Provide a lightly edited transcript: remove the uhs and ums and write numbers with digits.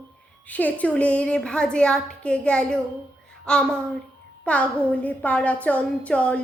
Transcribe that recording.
সে চুলের ভাঁজে আটকে গেল আমার পাগল পাড়া চঞ্চল।